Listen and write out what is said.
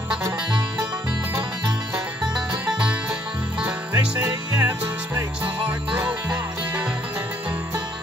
They say absence makes the heart grow fonder.